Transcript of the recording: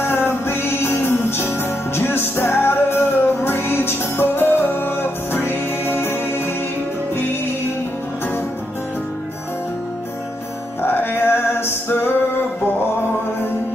Beach, just out of reach of free. I asked the boy.